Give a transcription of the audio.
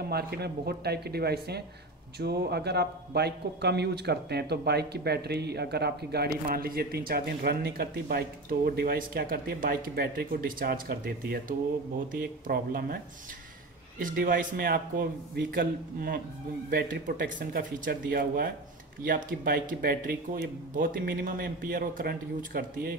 Market में बहुत type के डिवाइस हैं जो अगर आप बाइक को कम यूज करते हैं तो बाइक की बैटरी, अगर आपकी गाड़ी मान लीजिए 3-4 दिन रन नहीं करती बाइक, तो वो डिवाइस क्या करती है, बाइक की बैटरी को डिस्चार्ज कर देती है, तो वो बहुत ही एक प्रॉब्लम है। इस डिवाइस में आपको vehicle battery protection का फीचर दिया हुआ है। ये आपकी बाइक की बैटरी को ये बहुत ही मिनिमम एम्पियर और करंट यूज करती है।